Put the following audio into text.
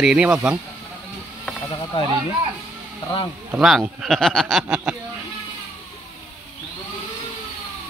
Hari ini apa, Bang? Kata-kata hari ini terang. Terang.